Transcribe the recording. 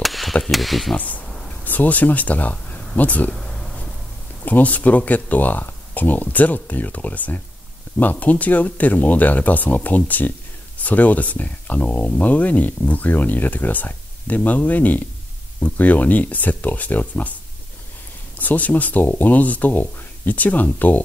叩き入れていきます。そうしましたら、まずこのスプロケットはこの0っていうところですね。ポンチが打っているものであれば、そのポンチ、それをですね、真上に向くように入れてください。で、真上に向くようにセットをしておきます。そうしますと、おのずと1番と